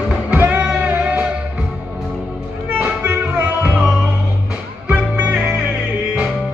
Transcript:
There's nothing wrong with me.